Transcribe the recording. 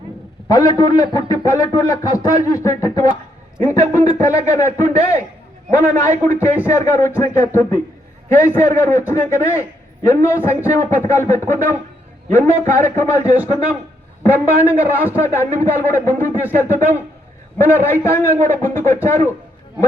పల్లెటూరులో పుట్టి పల్లెటూరులో కష్టాలు చూసినట్టు ఇంతకుముందు తెలంగాణ ఎట్టుండే, మన నాయకుడు కేసీఆర్ గారు వచ్చినాక ఎట్టుంది. కేసీఆర్ గారు వచ్చినాకనే ఎన్నో సంక్షేమ పథకాలు పెట్టుకున్నాం, ఎన్నో కార్యక్రమాలు చేసుకున్నాం, బ్రహ్మాండంగా రాష్ట్రాన్ని అన్ని విధాలు కూడా ముందుకు తీసుకెళ్తున్నాం. మన రైతాంగం కూడా ముందుకు వచ్చారు.